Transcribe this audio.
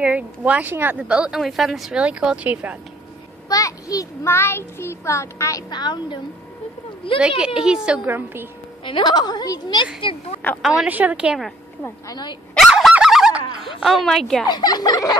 We're washing out the boat and we found this really cool tree frog. But he's my tree frog. I found him. Look at he's so grumpy. I know. He's Mr. I want to show the camera. Come on. I know. Oh my god.